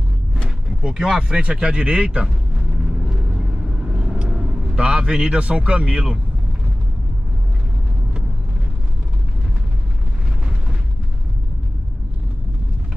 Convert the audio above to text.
Um pouquinho à frente aqui à direita tá a Avenida São Camilo.